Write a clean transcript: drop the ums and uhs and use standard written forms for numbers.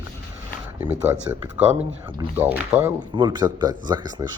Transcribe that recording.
Імітація під камінь, Glue Down Tile, 0,55 захисний.